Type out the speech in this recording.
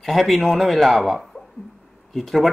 ඇහැ පිනවන වෙලාවක්. චිත්‍රපට.